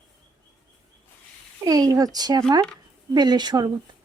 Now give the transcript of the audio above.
এই হচ্ছে আমার বেলের শরবত।